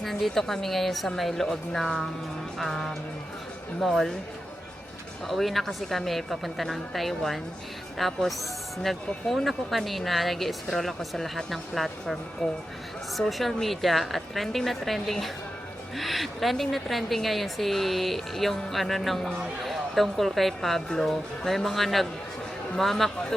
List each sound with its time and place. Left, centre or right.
0.0 s a woman's voice: centre
5.2 s a woman's voice: centre